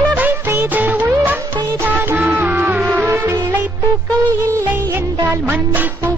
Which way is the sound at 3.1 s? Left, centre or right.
Right.